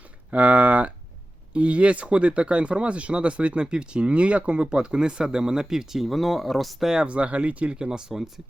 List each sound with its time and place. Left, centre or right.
0.3 s speech: right; by 6.9 s centre
6.9 s speech: right
7.8 s speech: centre